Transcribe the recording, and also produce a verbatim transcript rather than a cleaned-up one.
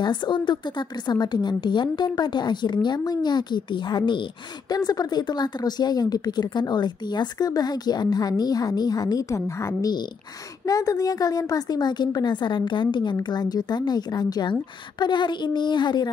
Tias untuk tetap bersama dengan Dian dan pada akhirnya menyakiti Hani. Dan seperti itulah terus ya yang dipikirkan oleh Tias, kebahagiaan Hani, Hani, Hani, dan Hani. Nah, tentunya kalian pasti makin penasaran kan dengan kelanjutan Naik Ranjang pada hari ini, hari